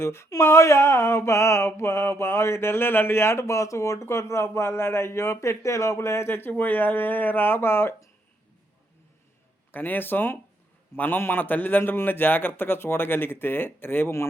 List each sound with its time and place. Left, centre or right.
0.0 s mantra: left
6.5 s speech: left
9.7 s speech: left
10.9 s mantra: left